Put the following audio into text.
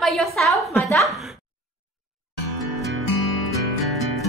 By yourself, Mada.